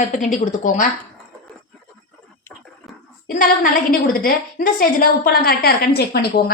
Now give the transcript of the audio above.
இப்போ கிண்டி கொடுத்துக்கோங்க. இந்த அளவுக்கு நல்லா கிண்டி கொடுத்துட்டு இந்த ஸ்டேஜில் உப்பெல்லாம் கரெக்டாக இருக்கான்னு செக் பண்ணிக்கோங்க.